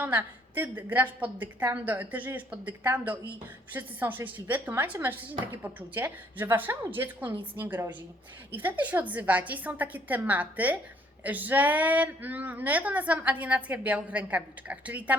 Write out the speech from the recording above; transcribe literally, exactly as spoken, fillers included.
Ty grasz pod dyktando, ty żyjesz pod dyktando i wszyscy są szczęśliwi, to macie mężczyźni takie poczucie, że waszemu dziecku nic nie grozi. I wtedy się odzywacie i są takie tematy, że mm, no ja to nazywam alienacja w białych rękawiczkach, czyli ta